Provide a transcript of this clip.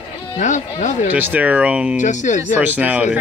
No, they're just their own personality.